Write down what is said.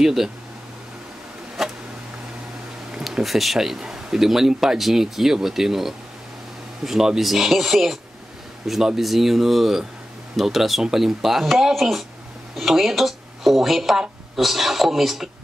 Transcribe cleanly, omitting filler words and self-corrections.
Vou fechar ele. Eu dei uma limpadinha aqui, eu botei os knobzinhos. Os knobzinhos no ultrassom para limpar. Devem ser substituídos ou reparados, como.